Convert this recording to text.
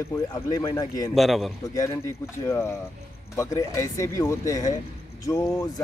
कोई अगले महीना गेन है, तो गारंटी कुछ बकरे ऐसे भी होते हैं जो।